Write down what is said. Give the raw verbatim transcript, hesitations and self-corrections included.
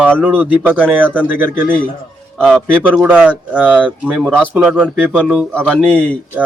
అల్లుడు దీపక్ అనే అతని దగ్గరికి వెళ్ళి ఆ పేపర్ కూడా ఆ, మేము రాసుకున్నటువంటి పేపర్లు అవన్నీ.